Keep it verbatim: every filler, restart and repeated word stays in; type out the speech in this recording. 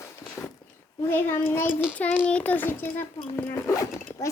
Mówię wam, najzwyczajniej to życie zapomnę. Bo